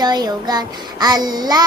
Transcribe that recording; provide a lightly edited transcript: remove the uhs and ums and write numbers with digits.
জয়গান। আল্লাহ।